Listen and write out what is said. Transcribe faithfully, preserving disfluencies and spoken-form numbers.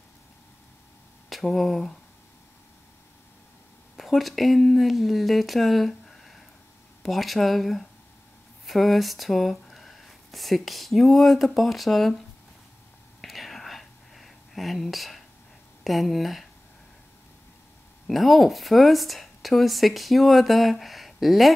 To put in the little bottle first to secure the bottle, and then no, first to secure the left.